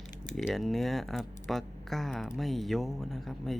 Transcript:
เหรียญเนื้ออัปปาก้าไม่โยนะครับไม่